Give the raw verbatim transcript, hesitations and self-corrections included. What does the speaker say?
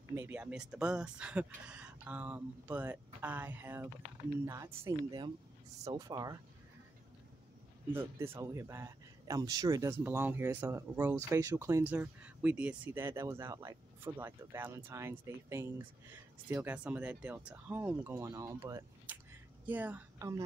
Maybe I missed the bus. Um, but I have not seen them so far. Look, this over here by, I'm sure it doesn't belong here. It's a rose facial cleanser. We did see that. That was out like for like the Valentine's Day things. Still got some of that Delta Home going on, but yeah, I'm not.